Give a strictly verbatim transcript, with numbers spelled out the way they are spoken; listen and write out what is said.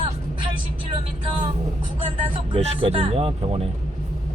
팔십 킬로미터 구간 단속 몇 시까지 있냐 병원에.